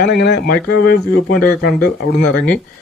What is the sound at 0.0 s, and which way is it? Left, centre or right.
Speech, left.